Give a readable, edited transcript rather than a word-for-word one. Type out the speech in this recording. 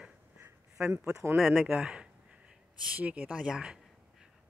分不同的那个区给大家。